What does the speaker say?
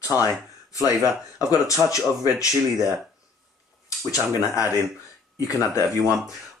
Thai flavour. I've got a touch of red chilli there, which I'm going to add in. You can add that if you want.